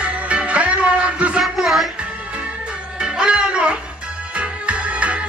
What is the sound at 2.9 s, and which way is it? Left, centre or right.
Music, centre.